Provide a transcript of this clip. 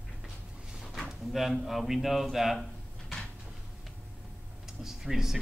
And then we know that it's 3 to 6.